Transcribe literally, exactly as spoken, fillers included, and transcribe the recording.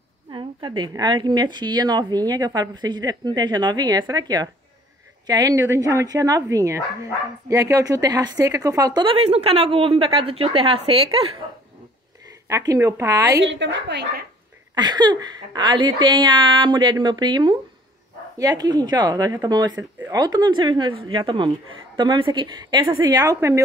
Ah, cadê? Aqui minha tia novinha, que eu falo pra vocês direto, não tem tia novinha? Essa daqui, ó. Tia Renilda, a gente chama de tia novinha. E aqui é o tio Terra Seca, que eu falo toda vez no canal que eu vou vir pra casa do tio Terra Seca. Aqui meu pai. Ele toma banho, tá? Ali tem a mulher do meu primo. E aqui, gente, ó, nós já tomamos esse... Olha o tanto de cerveja que nós já tomamos. Tomamos isso aqui. Essa sem álcool é meu.